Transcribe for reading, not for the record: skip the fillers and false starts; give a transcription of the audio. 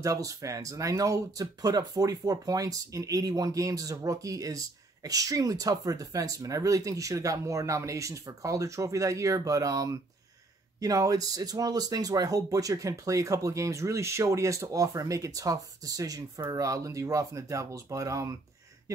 Devils fans. And I know to put up 44 points in 81 games as a rookie is extremely tough for a defenseman. I really think he should have got more nominations for Calder Trophy that year, but you know, it's one of those things where I hope Butcher can play a couple of games, really show what he has to offer, and make a tough decision for Lindy Ruff and the Devils. But you